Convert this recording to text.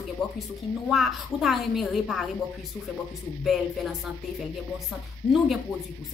Gen bò kwis ou ki nwa, ou ta renmen repare bò kwis ou, fè bò kwis ou bèl, fè l an sante, fè l gen bon sant, nou gen pwodui pou sa.